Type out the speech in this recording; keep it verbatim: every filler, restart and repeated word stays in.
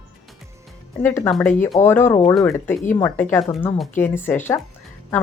എന്നിട്ട് നമ്മുടെ ഈ ഓരോ റോളും എടുത്ത് ഈ മുട്ടയ്ക്കകത്തൊന്ന് മുക്കിയതിന് ശേഷം.